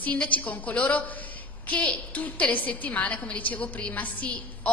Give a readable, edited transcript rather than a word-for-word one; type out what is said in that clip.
Sindaci, con coloro che tutte le settimane, come dicevo prima, si